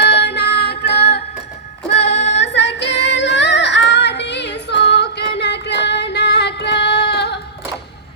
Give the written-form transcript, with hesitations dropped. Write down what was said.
Na krö, mesake lö adi so kena krö na krö.